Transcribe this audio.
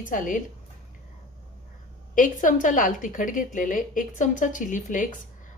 चालेल. 1 चमचा लाल तिखट घेतलेले, 1 चमचा चिली फ्लेक्स.